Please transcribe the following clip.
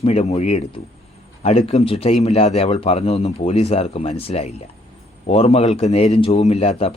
ലക്ഷ്മിയുടെ മൊഴിയെടുത്തു. അടുക്കും ചിട്ടയുമില്ലാതെ അവൾ പറഞ്ഞതൊന്നും പോലീസുകാർക്ക് മനസ്സിലായില്ല. ഓർമ്മകൾക്ക് നേരും ചൊവ്വുമില്ലാത്ത.